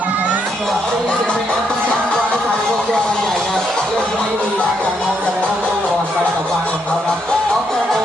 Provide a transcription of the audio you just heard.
สวัสดีเสียงเพลงครับพี่ช้างวานิชาพวกยกกันใหญ่ครับเรื่องที่ไม่มีการการมองกันแล้วก็อ่อนไปกับวางของเขาครับน้องแตงโม